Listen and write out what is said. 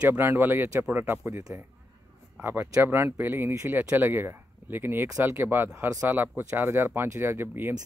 अच्छा ब्रांड वाला ही अच्छा प्रोडक्ट आपको देते हैं। आप अच्छा ब्रांड पहले इनिशियली अच्छा लगेगा, लेकिन एक साल के बाद हर साल आपको 4000 5000 जब EMC।